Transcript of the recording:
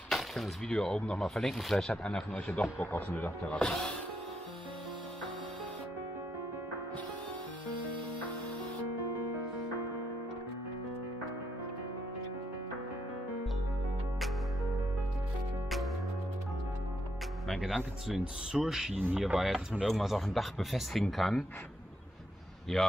Ich kann das Video oben nochmal verlinken, vielleicht hat einer von euch ja doch Bock auf so eine Dachterrasse. Mein Gedanke zu den Surschienen hier war ja, dass man irgendwas auf dem Dach befestigen kann. Ja,